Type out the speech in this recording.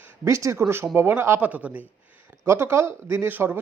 বৃষ্টির কোনো সম্ভাবনা আপাতত নেই। গতকাল দিনে সর্বোচ্চ।